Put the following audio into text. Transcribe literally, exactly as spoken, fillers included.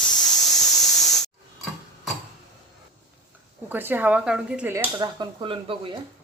कुकरची हवा काढून घेतलेली आहे. आता झाकण खोलून बघूया.